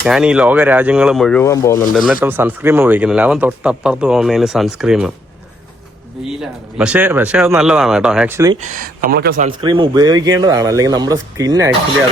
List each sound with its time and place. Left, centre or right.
0.0 s speech: centre
2.2 s speech: centre
6.4 s speech: centre
8.6 s speech: right